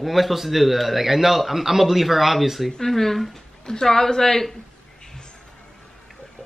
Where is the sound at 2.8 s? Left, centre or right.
Centre.